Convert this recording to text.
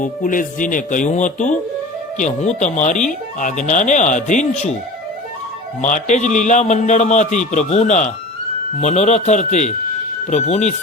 ગોકુલેશજીને કહ્યું હતું કે હું તમારી આજ્ઞાને આધીન છું, માટે જ લીલા મંડળમાંથી પ્રભુના મનોરથ અર્થે પ્રભુની.